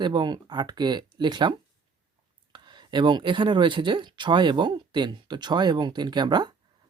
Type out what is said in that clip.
এবং 8কে লিখলাম এবং এখানে রয়েছে যে 6 এবং 3, তো 6 এবং 3কে আমরা